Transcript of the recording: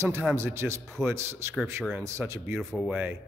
Sometimes it just puts Scripture in such a beautiful way.